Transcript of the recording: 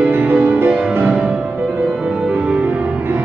(no speech)